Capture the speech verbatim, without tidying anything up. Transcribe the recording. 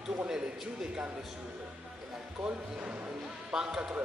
Tourner le jus de canne de sucre en alcool en vingt-quatre.